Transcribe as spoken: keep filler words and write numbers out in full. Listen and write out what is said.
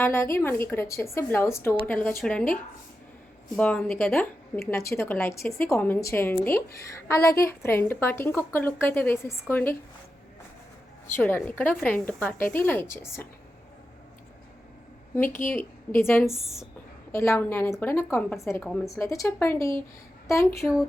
అలాగే మనకి ఇక్కడ వచ్చేసి బ్లౌజ్ టోటల్గా చూడండి, బాగుంది కదా. మీకు నచ్చితే ఒక లైక్ చేసి కామెంట్ చేయండి. అలాగే ఫ్రంట్ పార్ట్ ఇంకొక లుక్ అయితే వేసేసుకోండి. చూడండి, ఇక్కడ ఫ్రంట్ పార్ట్ అయితే ఇలా ఇచ్చేసాను. మీకు ఈ డిజైన్స్ ఎలా ఉన్నాయనేది కూడా నాకు కంపల్సరీ కామెంట్స్లో అయితే చెప్పండి. Thank you.